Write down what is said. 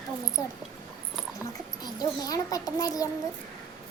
ഉമ്മയ്ക്ക് കൊടുത്തു. നമുക്ക് എന്റെ ഉമ്മയാണ് പെട്ടെന്ന് അരിയുന്നത്.